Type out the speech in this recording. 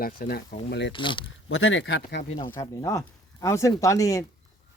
ลักษณะของเมล็ดเนาะบ่ทันได้คัดครับพี่น้องครับนี่เนาะเอาซึ่งตอนนี้